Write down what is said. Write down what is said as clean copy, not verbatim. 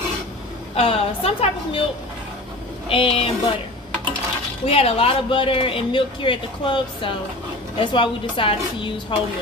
Some type of milk and butter. We had a lot of butter and milk here at the club, so that's why we decided to use whole milk.